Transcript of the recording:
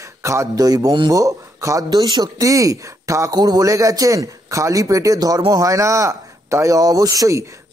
খাদ্যই ব্রহ্ম, খাদ্যই শক্তি। ঠাকুর বলে গেছেন, খালি পেটে ধর্ম হয় না। তাই অবশ্যই।